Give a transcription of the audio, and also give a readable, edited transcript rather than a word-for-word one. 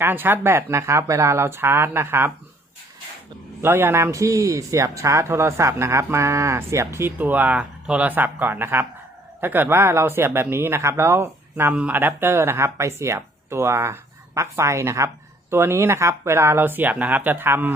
การชาร์จแบตนะครับ เวลาเราชาร์จนะครับ เราอย่านำที่เสียบชาร์จโทรศัพท์นะครับ มาเสียบที่ตัวโทรศัพท์ก่อนนะครับ ถ้าเกิดว่าเราเสียบแบบนี้นะครับ แล้วนำอะแดปเตอร์นะครับ ไปเสียบตัว ปลั๊กไฟนะครับ ตัวนี้นะครับ เวลาเราเสียบนะครับ จะทำ